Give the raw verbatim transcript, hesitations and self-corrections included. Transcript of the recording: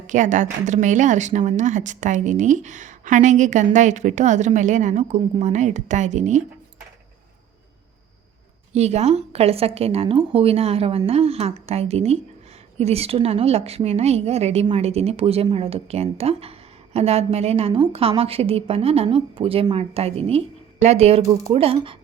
ಅದಾದ ಅದ್ರ ಮೇಲೆ ಅರಿಶಿನವನ್ನು ಹಚ್ತಾ ಇದ್ದೀನಿ. ಹಣೆಗೆ ಗಂಧ ಇಟ್ಬಿಟ್ಟು ಅದ್ರ ಮೇಲೆ ನಾನು ಕುಂಕುಮನ ಇಡ್ತಾ ಇದ್ದೀನಿ. ಈಗ ಕಳಸಕ್ಕೆ ನಾನು ಹೂವಿನ ಹಾರವನ್ನು ಹಾಕ್ತಾ ಇದ್ದೀನಿ. ಇದಿಷ್ಟು ನಾನು ಲಕ್ಷ್ಮಿಯನ್ನು ಈಗ ರೆಡಿ ಮಾಡಿದ್ದೀನಿ ಪೂಜೆ ಮಾಡೋದಕ್ಕೆ ಅಂತ. ಅದಾದಮೇಲೆ ನಾನು ಕಾಮಾಕ್ಷಿ ದೀಪನ ನಾನು ಪೂಜೆ ಮಾಡ್ತಾಯಿದ್ದೀನಿ. ಎಲ್ಲ ದೇವ್ರಿಗೂ ಕೂಡ.